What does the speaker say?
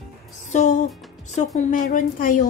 So kung meron kayo